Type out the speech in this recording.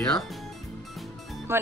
Yeah.